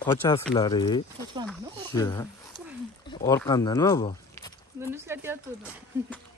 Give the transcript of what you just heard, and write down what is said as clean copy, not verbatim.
Qochasizlar, ey. Qochmadim. Orqamda nima bor? Buni ishlatyaptim.